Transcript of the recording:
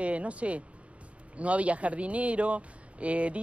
No sé, no había jardinero.